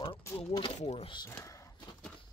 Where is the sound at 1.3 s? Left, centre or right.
Centre.